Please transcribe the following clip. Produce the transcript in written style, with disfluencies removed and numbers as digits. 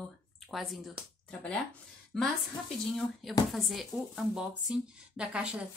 Quase indo trabalhar. Mas rapidinho eu vou fazer o unboxing da caixa da